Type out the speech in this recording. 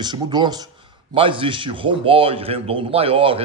Dorso, mas existe romboide, redondo maior,